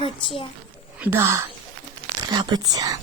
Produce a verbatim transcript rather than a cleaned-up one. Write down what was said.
Да, трапиться.